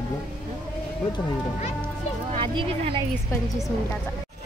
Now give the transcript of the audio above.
आधी बी झाला 20-25 मिनिटाचा.